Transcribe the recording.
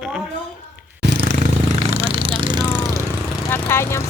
สวัสดีจ้าพี่น้อง ทักทายยาม